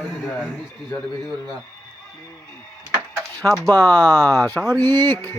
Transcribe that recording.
মিষ্টি শটে বেশি করে না। সাব্বাস, আরে।